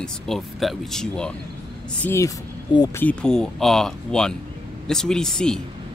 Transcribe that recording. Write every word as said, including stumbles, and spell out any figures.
Of that which you are. See if all people are one. Let's really see.